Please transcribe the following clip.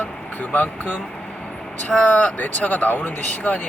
그만큼 내 차가 나오는데 시간이